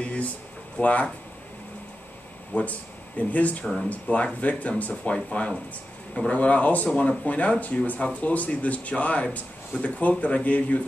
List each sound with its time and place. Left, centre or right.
0.0 s a sound: left
0.7 s speech: left
2.5 s speech: left